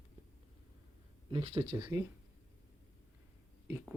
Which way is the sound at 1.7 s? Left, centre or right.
Centre.